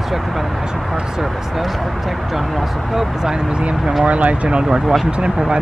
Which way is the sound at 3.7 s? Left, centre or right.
Centre.